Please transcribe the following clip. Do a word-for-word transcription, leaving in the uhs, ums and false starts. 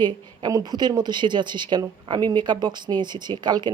এমন ভূতের মতো সেজে আছিস কেন? আমি মেকআপ বক্স নিয়ে এসেছি, কালকে।